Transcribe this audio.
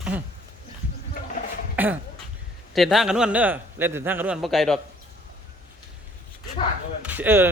เส้นทางกันนวลเด้อเล่นเส้นทางกันนวลบ่ไกลดอก เออ